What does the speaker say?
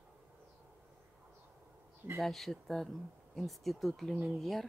Дальше там институт Люмьер.